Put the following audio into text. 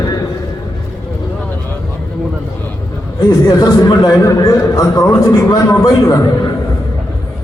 എത്ര സിം ഉണ്ടായാലും നമുക്ക് അത് പ്രവർത്തിപ്പിക്കുവാൻ മൊബൈൽ വേണം.